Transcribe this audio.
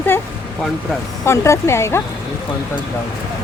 Contrast. Contrast में आएगा. Contrast.